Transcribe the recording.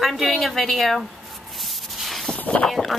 I'm doing a video. And on